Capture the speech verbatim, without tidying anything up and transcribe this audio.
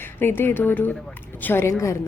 ഇത് ഏതോ ഒരു ചുരം കയറുന്ന.